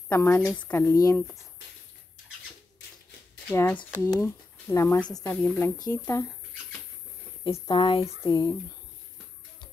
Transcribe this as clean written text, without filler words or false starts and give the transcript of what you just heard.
Tamales calientes. Ya así la masa está bien blanquita. Está.